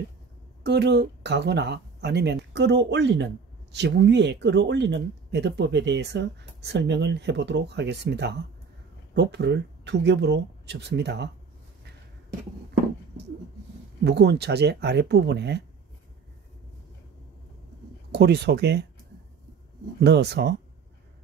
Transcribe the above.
끌어가거나 아니면 끌어올리는, 지붕 위에 끌어올리는 매듭법에 대해서 설명을 해보도록 하겠습니다. 로프를 두 겹으로 접습니다. 무거운 자재 아랫부분에 고리 속에 넣어서.